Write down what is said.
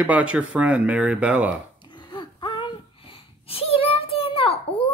About your friend, Maribella? She lived in the old